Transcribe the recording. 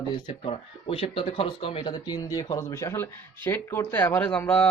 দিয়ে সেট করা। ওই শেডটাতে খরচ কম, এটাতে টিন দিয়ে খরচ বেশি। আসলে শেড করতে অ্যাভারেজ আমরা